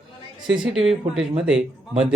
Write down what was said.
CCTV फुटेजमध्ये मद्य.